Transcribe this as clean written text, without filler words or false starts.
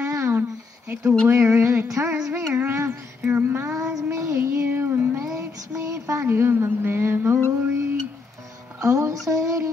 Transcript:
Hate the way it really turns me around. It reminds me of you and makes me find you in my memory. Always said.